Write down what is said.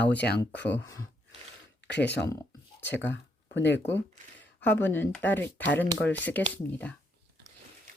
나오지 않고 그래서 뭐 제가 보내고 화분은 다른 걸 쓰겠습니다.